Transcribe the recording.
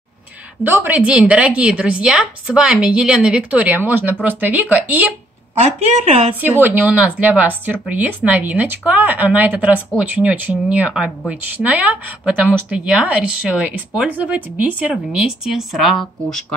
Добрый день, дорогие друзья! С вами Елена Виктория, можно просто Вика и Оператор. Сегодня у нас для вас сюрприз, новиночка. На этот раз очень-очень необычная, потому что я решила использовать бисер вместе с ракушками.